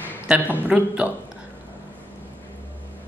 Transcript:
Tempo brutto.